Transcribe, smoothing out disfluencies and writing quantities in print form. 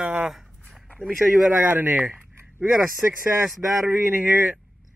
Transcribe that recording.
Let me show you what I got in here. We got a 6S battery in here.